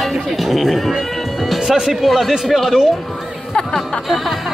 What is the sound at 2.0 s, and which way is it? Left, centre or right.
Speech, centre.